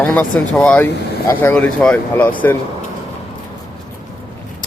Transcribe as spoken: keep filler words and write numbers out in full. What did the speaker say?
কেমন আছেন সবাই? আশা করি সবাই ভালো আছেন।